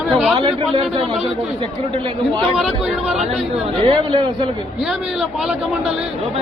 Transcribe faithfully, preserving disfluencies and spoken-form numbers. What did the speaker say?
Volunteer లేరు sir, అసలు security లేదు. ఇంతవరకు ఇరవై ఏం లేదు అసలు. ఏమి ఇలా పాలక మండలి.